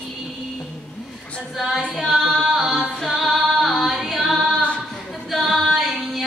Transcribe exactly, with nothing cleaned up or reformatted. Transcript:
Заря, заря, дай мне.